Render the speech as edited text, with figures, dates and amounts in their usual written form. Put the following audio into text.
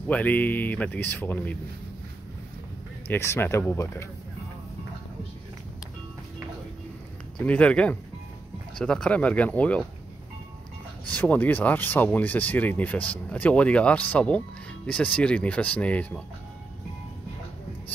Wahli ma dgis ssufuɣen midden. Yak سمعت أبو بكر. Tennit argan? Sa taqram argan oil. Ssufuɣen dgis ɣar ṣṣabun lli s a ssiridn ifassen. Hati ɣwad iga ɣar ṣṣabun lli s a ssiridn ifassen ay aytma.